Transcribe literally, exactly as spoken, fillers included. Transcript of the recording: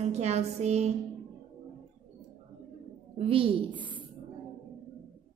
સંખ્યા આવશે વીસ.